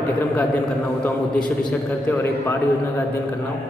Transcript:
पाठ्यक्रम का अध्ययन करना हो तो हम उद्देश्य डिसाइड करते हैं, और एक पाठ्य योजना का अध्ययन करना हो।